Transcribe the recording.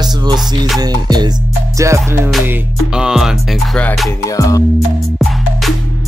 Festival season is definitely on and cracking, y'all.